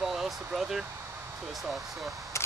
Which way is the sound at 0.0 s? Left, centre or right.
Centre.